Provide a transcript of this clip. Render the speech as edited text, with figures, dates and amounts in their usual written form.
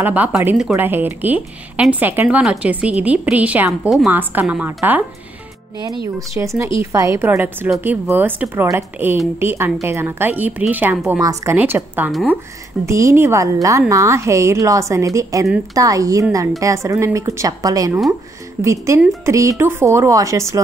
బాగా పడింది కూడా హెయిర్కి. And second one వచ్చేసి ఇది pre shampoo mask అన్నమాట. నేను యూస్ చేసిన ఈ 5 ప్రోడక్ట్స్లోకి వర్స్ట్ ప్రోడక్ట్ ఏంటి అంటే గనక ఈ pre shampoo mask అనే చెప్తాను. దీనివల్ల నా హెయిర్ లాస్ అనేది ఎంత అయ్యిందంటే అసలు నేను మీకు చెప్పలేను. Within 3 to 4 వాషెస్లో.